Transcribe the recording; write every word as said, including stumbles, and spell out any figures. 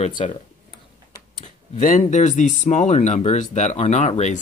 et cetera. Then there's these smaller numbers that are not raised.